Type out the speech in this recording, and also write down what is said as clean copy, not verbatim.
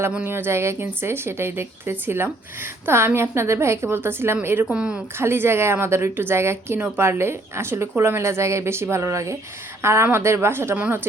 লাবণীয় জায়গা কিনছে সেটাই দেখতেছিলাম। তো আমি আপনাদের ভাইকে বলতেছিলাম এরকম খালি জায়গায় আমাদের একটু জায়গা কিনেও পারলে, আসলে খোলামেলা জায়গায় বেশি ভালো লাগে। আর আমাদের বাসাটা মনে হচ্ছে।